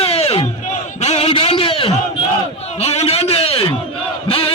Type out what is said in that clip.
Rahul Gandhi, Rahul Gandhi, Rahul.